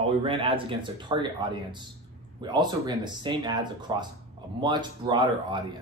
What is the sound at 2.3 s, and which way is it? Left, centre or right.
Speech, centre.